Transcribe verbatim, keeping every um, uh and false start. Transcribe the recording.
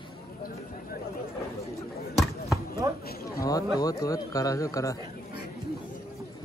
Oh, to to kara kara.